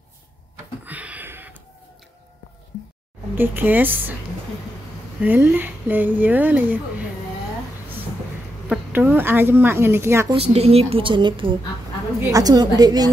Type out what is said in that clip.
Oke guys. Halah, lah iya, lah iya. Pethu ayem mak ngene iki aku wis ndek ngibu jane, Bu. Ajeng ndek wingi.